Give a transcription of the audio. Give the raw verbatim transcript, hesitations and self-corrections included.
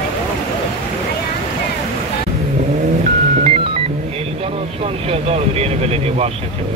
Eldar Osman Uşağı doğrudur, Yeni Belediye Başkanı.